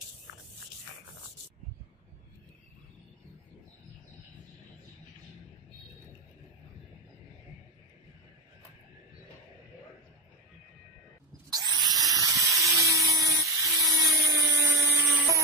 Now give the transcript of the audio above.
(no speech)